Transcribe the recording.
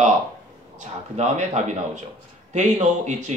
자, 그 다음에 답이 나오죠. They know it's